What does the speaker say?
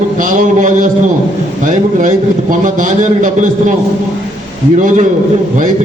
కాలువలు బాగు చేస్తున్నాం, టైంకి రైతుకు కొన్న ధాన్యానికి డబ్బులు ఇస్తున్నాం. ఈరోజు రైతు.